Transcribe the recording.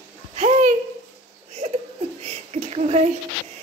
هاي قلت لكم هاي.